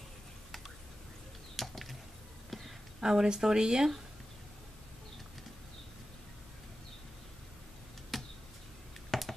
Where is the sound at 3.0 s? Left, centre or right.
Centre.